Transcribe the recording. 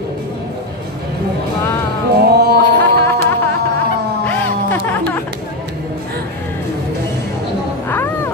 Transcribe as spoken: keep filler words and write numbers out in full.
Wow. Ah.